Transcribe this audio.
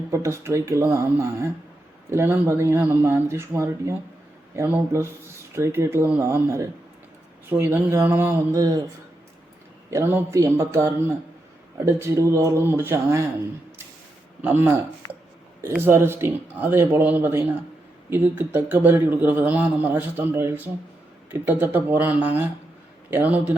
மேற்பட்ட ஸ்ட்ரைக்கில் தான் ஆடினாங்க. இதில் என்னென்னு பார்த்தீங்கன்னா, நம்ம நிதிஷ்குமார் ரெட்டியும் 200+ ஸ்ட்ரைக் ரேட்டில் தான் வந்து ஆடினார். ஸோ இதன் காரணமாக வந்து 286ன்னு அடித்து 20 ஓவர் வந்து முடித்தாங்க நம்ம எஸ்ஆர்எஸ் டீம். அதே போல் வந்து பார்த்திங்கன்னா, இதுக்கு தக்க பதிலடி கொடுக்குற விதமாக நம்ம ராஜஸ்தான் ராயல்ஸும் கிட்டத்தட்ட போராடினாங்க. 200.